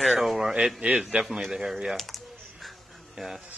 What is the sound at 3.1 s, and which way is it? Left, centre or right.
Speech, centre.